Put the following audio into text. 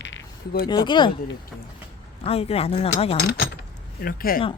그거 이따 보여드릴게요. 아, 이게 왜 안 올라가, 양이? 이렇게. 그냥.